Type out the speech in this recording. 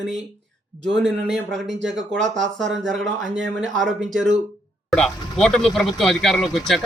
Zone నిర్ణయం ప్రకటించాక కూడా తాత్సారం జరగడం అన్యాయమని ఆరోపించారు. కూడా కూటమి ప్రభుత్వం అధికారంలోకి వచ్చాక.